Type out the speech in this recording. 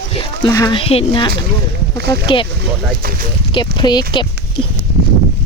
มาหาเห็ดนะ แล้วก็เก็บพริกเก็บ